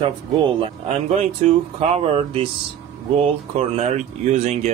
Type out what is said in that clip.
Of gold. I'm going to cover this gold corner using